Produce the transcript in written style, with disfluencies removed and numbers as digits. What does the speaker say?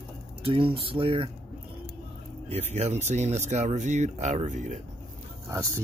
Doomslayer. If you haven't seen this guy reviewed, I reviewed it. I see.